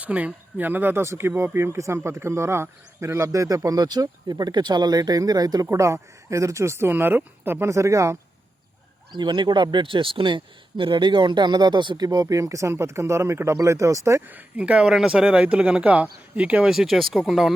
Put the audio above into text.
చేసుకుని ఈ అన్నదాత సుఖీభవ పిఎం కిసాన్ పథకం ద్వారా మీరు లబ్ధి అయితే పొందొచ్చు. ఇప్పటికే చాలా లేట్ అయింది, రైతులు కూడా ఎదురు చూస్తూ ఉన్నారు. తప్పనిసరిగా ఇవన్నీ కూడా అప్డేట్ చేసుకుని మీరు రెడీగా ఉంటే అన్నదాత సుఖీభవ పిఎం కిసాన్ పథకం ద్వారా మీకు డబ్బులు అయితే వస్తాయి. ఇంకా ఎవరైనా సరే రైతులు కనుక ఈకేవైసీ చేసుకోకుండా ఉన్న